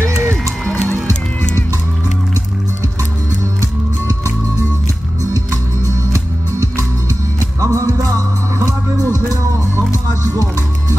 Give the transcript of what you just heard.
감사합니다. 편하게 노세요. 건강하시고.